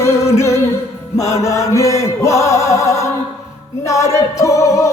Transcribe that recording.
그는 만왕의 왕, 나를.